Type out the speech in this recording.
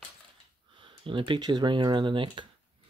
In the picture is running around the neck.